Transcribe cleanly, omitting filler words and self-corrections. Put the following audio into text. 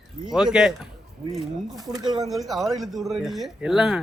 Okay. உங்க குடுக்கல் வாங்குறதுக்கு அவரை இழுத்து விடுற நீ. எல்லாம்.